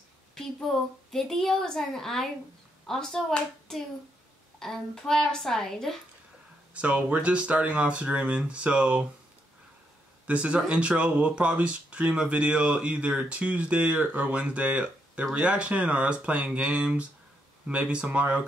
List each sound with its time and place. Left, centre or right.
0.3 s a woman's voice: centre
6.7 s speech: centre
10.2 s speech: centre